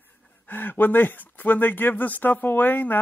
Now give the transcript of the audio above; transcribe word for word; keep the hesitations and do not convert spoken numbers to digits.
When they when they give this stuff away now.